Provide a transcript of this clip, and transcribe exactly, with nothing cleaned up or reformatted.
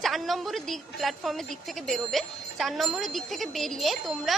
চার নম্বরের দিক প্ল্যাটফর্মের দিক থেকে বেরোবে। চার নম্বরের দিক থেকে বেরিয়ে তোমরা।